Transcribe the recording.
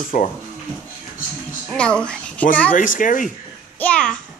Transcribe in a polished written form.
Floor? No. Was he very scary? Yeah.